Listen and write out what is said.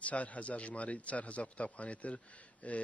4000 ژمارەی 4000 قوتابخانەی تر.